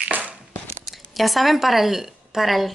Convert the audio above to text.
Ya saben, para el